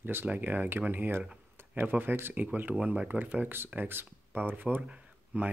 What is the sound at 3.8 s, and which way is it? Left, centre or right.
Speech, right.